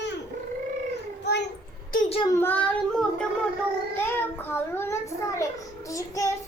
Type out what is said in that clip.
पण तिचे माल मोठं मोठं होते, खालूनच झाले तिचे केस.